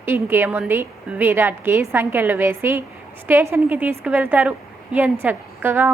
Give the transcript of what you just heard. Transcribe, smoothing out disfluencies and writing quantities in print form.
ఇంకేముంది, విరాట్కి సంకెళ్ళు వేసి స్టేషన్కి తీసుకువెళ్తారు. ఎంచక్కగా.